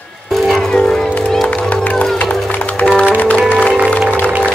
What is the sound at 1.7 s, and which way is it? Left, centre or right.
Music, left.